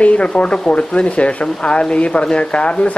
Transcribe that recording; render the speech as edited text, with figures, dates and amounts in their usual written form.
ഈ റിപ്പോർട്ട് കൊടുത്തതിന് ശേഷം ഈ പറഞ്ഞ കാർഡിനൽ.